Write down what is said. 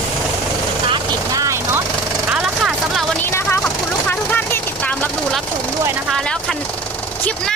สตาร์ทติดง่ายเนาะเอาละค่ะสำหรับวันนี้นะคะ ขอบคุณลูกค้าทุกท่านที่ติดตามรับดูรับชมด้วยนะคะ แล้วคัน คลิปหน้า